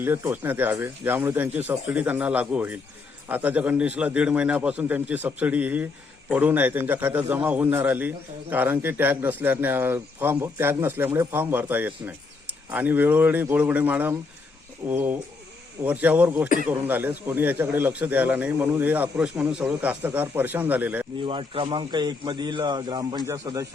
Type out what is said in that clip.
टोचण्यात यावे, ज्यामुळे त्यांची सबसिडी त्यांना लागू होईल. आताच्या कंडिशनला 1.5 महिन्यापासून त्यांची सबसिडी ही पडून आहे, त्यांच्या खात्यात जमा होऊन नाही राहिली, कारण की टॅग नसल्यामुळे फॉर्म भरता येत नाही. आणि वेळोवेळी गोडबोले मॅडम वरच्यावर गोष्टी करून झालेच, कोणी याच्याकडे लक्ष द्यायला नाही, म्हणून हे आक्रोश म्हणून सर्व कास्तकार परेशान झालेले आहे. मी वार्ड क्रमांक 1 मधील ग्रामपंचायत सदस्य.